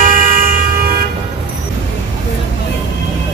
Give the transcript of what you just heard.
(no speech)